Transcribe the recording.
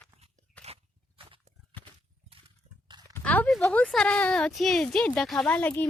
ଆଉ ବି ବହୁତ ସାରା ଅଛି ଯେ ଦେଖାବା ଲାଗି।